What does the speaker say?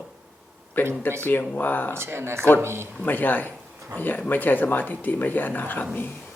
เป็นแต่เพียงว่า ไม่ใช่อนาคามี ไม่ใช่ ไม่ใช่สมาธิฏฐิไม่ใช่อนาคามี